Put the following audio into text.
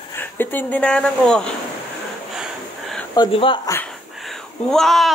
Ito yung dinaanan ko. O, di ba? Wow!